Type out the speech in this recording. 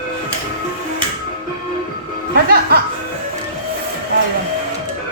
가자! 아! 아, 이런.